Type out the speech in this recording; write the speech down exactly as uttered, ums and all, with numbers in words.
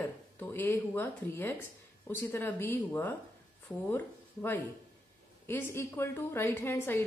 तो a हुआ three x, उसी तरह b हुआ four y is equal to right hand side.